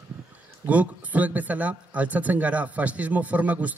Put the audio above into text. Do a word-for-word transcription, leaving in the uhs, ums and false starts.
Guk, zuek bezala, altxatzen gara faxismo forma.